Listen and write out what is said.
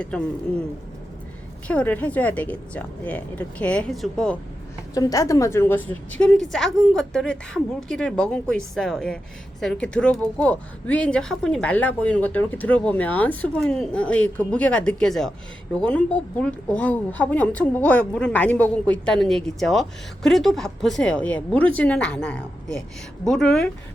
좀 케어를 해줘야 되겠죠. 예, 이렇게 해주고 좀 따듬어 주는 것이 지금 이렇게 작은 것들을 다 물기를 머금고 있어요. 예, 그래서 이렇게 들어보고 위에 이제 화분이 말라 보이는 것도 이렇게 들어보면 수분의 그 무게가 느껴져요. 요거는 뭐 물, 와우, 화분이 엄청 무거워요. 물을 많이 머금고 있다는 얘기죠. 그래도 보세요. 예, 무르지는 않아요. 예, 물을.